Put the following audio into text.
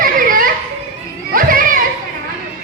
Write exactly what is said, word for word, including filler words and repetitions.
మీరు? ఓసారి.